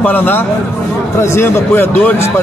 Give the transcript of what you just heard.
Paraná, trazendo apoiadores,